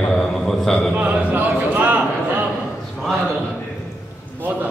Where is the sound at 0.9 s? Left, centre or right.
Right.